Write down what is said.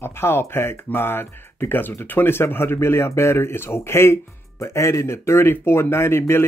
a power pack mod because with the 2700 milliamp battery, it's okay. But adding the 3490